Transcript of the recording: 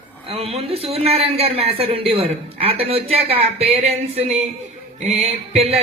ముందు సూర్యనారాయణ గారు మేసర్ ఉండేవారు. అతను వచ్చాక పేరెంట్స్ ని పిల్లలు.